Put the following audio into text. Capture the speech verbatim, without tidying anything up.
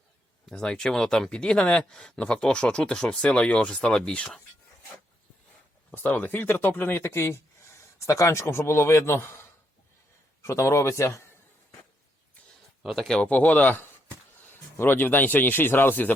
Не знаю, чим воно там підігнане, але факт того, що чути, що сила його вже стала більша. Поставили фільтр топливний такий стаканчиком, щоб було видно, що там робиться. Отаке о, погода. Вроді в день сьогодні шість градусів.